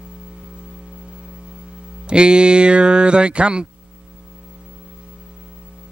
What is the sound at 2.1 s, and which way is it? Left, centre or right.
Speech, right.